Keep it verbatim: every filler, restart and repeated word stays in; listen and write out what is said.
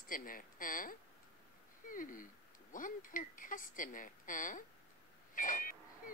Customer, huh? Hmm, one per customer, huh?